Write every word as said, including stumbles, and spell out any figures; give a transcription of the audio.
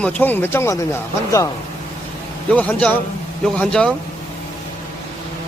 뭐 총 몇 장 만드냐? 한 장. 요거 한 장, 요거 한 장.